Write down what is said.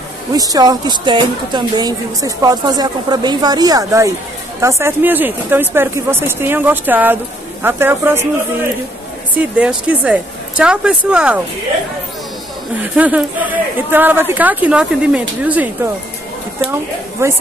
Os shorts térmicos também, viu? Vocês podem fazer a compra bem variada aí. Tá certo, minha gente? Então, espero que vocês tenham gostado. Até o próximo vídeo, se Deus quiser. Tchau, pessoal! Então, ela vai ficar aqui no atendimento, viu, gente? Ó. Então, vou encerrar.